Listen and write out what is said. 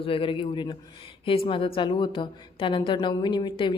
वगैरे घेऊन येणं हेच माझं चालू होतं. त्यानंतर नवमीनिमित्त.